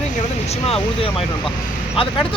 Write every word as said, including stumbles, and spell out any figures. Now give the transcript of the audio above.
நிச்சயமாக உறுதியாயிடும். அதுக்கடுத்து.